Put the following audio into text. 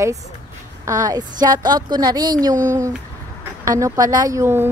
Guys, shout out ko na rin yung ano pala, yung